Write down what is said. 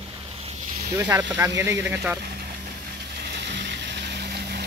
Iki wis arep tekan kene iki ngecor.